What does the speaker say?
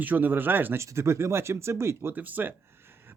Нічого не вражаєш, значить, тебе нема чим це бить. От і все.